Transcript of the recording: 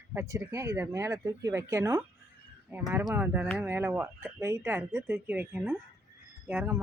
வச்சுருக்கேன். இதை மேலே தூக்கி வைக்கணும். என் மருமக வந்தோடனே மேலே வெயிட்டாக இருக்குது, தூக்கி வைக்கணும். யாருங்க.